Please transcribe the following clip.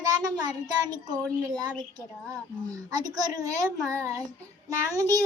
தானே மருதாணி கோன்லாம் வைக்கிறோம். அதுக்கு ஒரு மெஹந்தி.